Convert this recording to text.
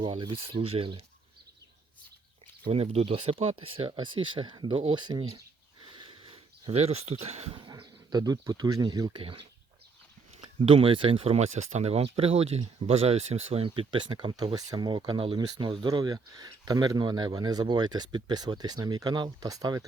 Відслужили. Вони будуть осипатися, а ці ще до осені виростуть, дадуть потужні гілки. Думаю, ця інформація стане вам в пригоді. Бажаю всім своїм підписникам та гостям мого каналу міцного здоров'я та мирного неба. Не забувайте підписуватись на мій канал та ставити.